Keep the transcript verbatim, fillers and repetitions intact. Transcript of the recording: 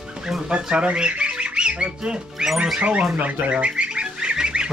오늘 밭 자랑해. 알았지? 나 오늘 샤워한 남자야.